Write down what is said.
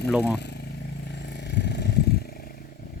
ลม